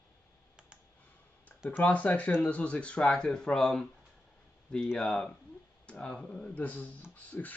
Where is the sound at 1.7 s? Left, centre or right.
Centre.